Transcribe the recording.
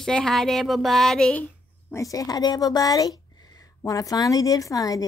Say hi to everybody. Want to say hi to everybody? When I finally did find